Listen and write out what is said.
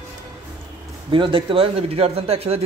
Video দেখতে পারেন যে ডিটারজেন্টটা একসাথে।